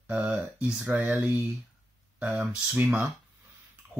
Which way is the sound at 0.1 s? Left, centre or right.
Centre.